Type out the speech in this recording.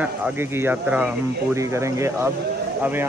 आगे की यात्रा हम पूरी करेंगे। अब यहाँ।